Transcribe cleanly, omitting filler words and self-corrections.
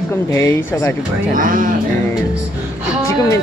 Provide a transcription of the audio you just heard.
돼 있어가지고 그렇잖아요. 예. 지금은.